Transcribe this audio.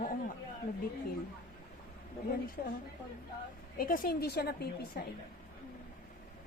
Oo nga, nabikil. Ayan siya. Eh kasi hindi siya napipisa eh.